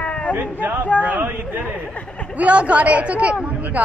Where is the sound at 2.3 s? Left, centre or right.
Right.